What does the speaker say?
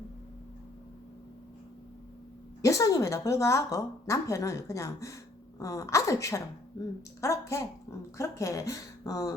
여성임에도 불구하고 남편을 그냥 아들처럼 그렇게.